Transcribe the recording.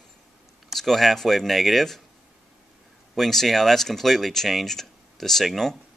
Let's go half wave negative. We can see how that's completely changed the signal.